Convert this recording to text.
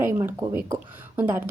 Fry ಮಾಡ್ಕೋಬೇಕು. ಒಂದು ಅರ್ಧ.